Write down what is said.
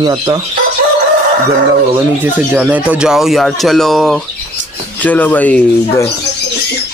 आता, गंदा हुआ, नीचे से जाना है तो जाओ यार, चलो चलो भाई गए।